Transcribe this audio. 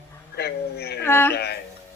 เออใช่